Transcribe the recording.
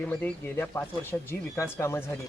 मध्ये गेल्या 5 वर्षात जी विकास कामं झाली.